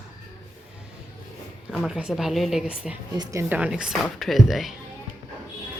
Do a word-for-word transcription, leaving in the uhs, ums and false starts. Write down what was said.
আমার কাছে ভালোই লেগেছে, স্কিনটা অনেক সফট হয়ে যায়।